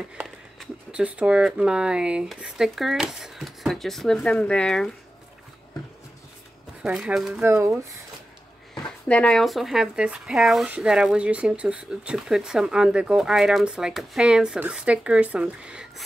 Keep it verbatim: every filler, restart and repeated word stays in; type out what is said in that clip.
To store my stickers. So I just leave them there. So I have those. Then I also have this pouch that I was using to, to put some on-the-go items like a pen, some stickers, some